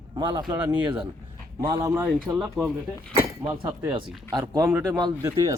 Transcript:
মাল আপনারা নিয়ে যান। মাল আমরা ইনশাল্লাহ কম রেটে মাল ছাড়তে আসি আর কম রেটে মাল দিতেই আসি।